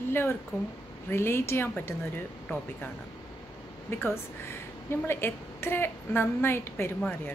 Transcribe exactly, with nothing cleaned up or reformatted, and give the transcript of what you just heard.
എല്ലാവർക്കും റിലേറ്റ് ചെയ്യാൻ പറ്റുന്നൊരു ടോപ്പിക്കാണ്. Because നമ്മൾ എത്ര നന്നായിട്ട് പെരുമാറിയാലും.